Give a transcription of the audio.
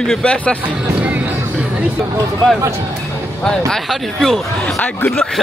Your best sassy. How do you feel? Good luck.